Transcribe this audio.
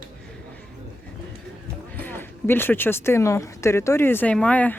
Більшу частину території займає.